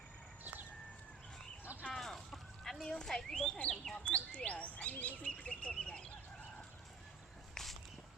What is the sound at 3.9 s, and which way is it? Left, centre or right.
Speech, left.